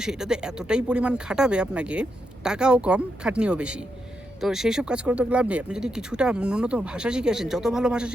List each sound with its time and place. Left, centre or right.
0.0 s speech: centre